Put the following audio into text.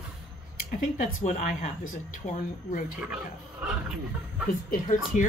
I think that's what I have, is a torn rotator cuff. Because it hurts here.